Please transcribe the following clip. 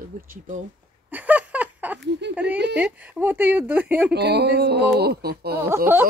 The witchy bowl. Really? What are you doing in this bowl?